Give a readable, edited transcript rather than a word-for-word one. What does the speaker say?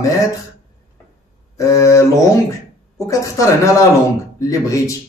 Paramètres، langue، وكتختار هنا la langue اللي بغيتي.